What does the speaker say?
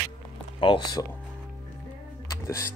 Also, the